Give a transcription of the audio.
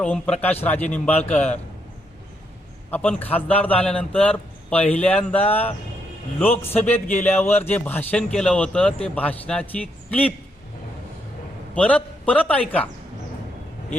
ओमप्रकाश राजे निंबाळकर, आपण खासदार झाल्यानंतर पहिल्यांदा लोकसभेत गेल्यावर जे भाषण केलं होतं ते भाषणाची क्लिप परत परत ऐका.